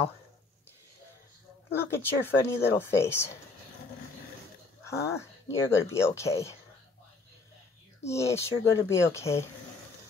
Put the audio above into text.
Look at your funny little face. Huh? You're going to be okay. Yes, you're going to be okay.